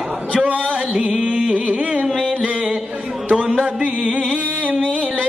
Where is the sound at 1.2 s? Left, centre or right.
Right.